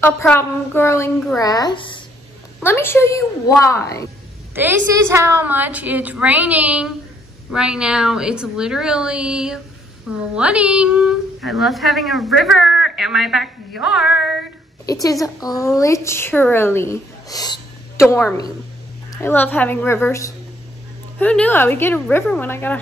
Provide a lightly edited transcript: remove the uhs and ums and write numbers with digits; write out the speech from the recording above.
A problem growing grass? Let me show you why. This is how much it's raining right now. It's literally flooding. I love having a river in my backyard. It is literally storming. I love having rivers. Who knew I would get a river when I got a